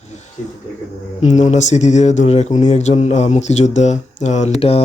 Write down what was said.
ওনার স্মৃতি দিয়ে ধরে রাখে। উনি একজন মুক্তিযোদ্ধা। এটা।